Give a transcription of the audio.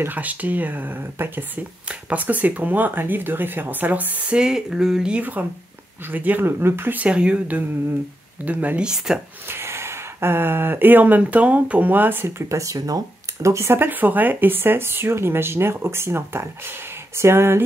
Le racheter pas cassé, parce que c'est pour moi un livre de référence. Alors c'est le livre, je vais dire, le plus sérieux de ma liste. Et en même temps, pour moi, c'est le plus passionnant. Donc il s'appelle Forêt, essai sur l'imaginaire occidental. C'est un